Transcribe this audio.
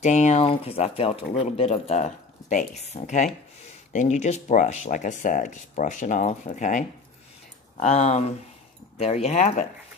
Down because I felt a little bit of the base, okay? Then you just brush, like I said, just brush it off, okay? There you have it.